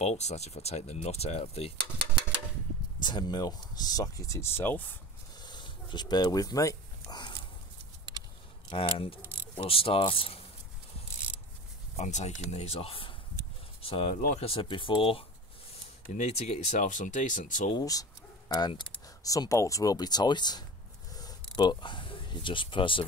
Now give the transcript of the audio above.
Bolts. That's if I take the nut out of the 10mm socket itself. Just bear with me and we'll start on taking these off. So like I said before, you need to get yourself some decent tools, and some bolts will be tight, but you just persevere.